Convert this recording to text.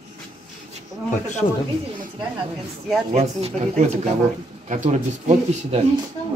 Вы мой договор видели, материальную ответственность. Я У вас ответственна перед какой договор? Который без подписи даже?